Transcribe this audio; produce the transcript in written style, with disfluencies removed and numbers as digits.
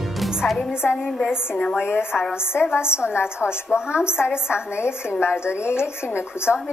سری می‌زنیم به سینمای فرانسه و سنت‌هاش. با هم سر صحنه فیلمبرداری یک فیلم کوتاه.